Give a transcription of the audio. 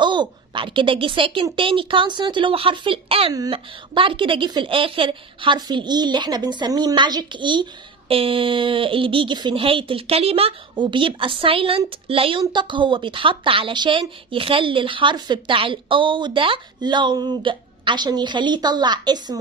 O، بعد كده جه ساكن تاني consonant اللي هو حرف ال M، وبعد كده جه في الآخر حرف ال E اللي إحنا بنسميه magic E، اللي بيجي في نهاية الكلمة وبيبقى silent لا ينطق. هو بيتحط علشان يخلي الحرف بتاع ال O ده long، عشان يخليه يطلع اسمه.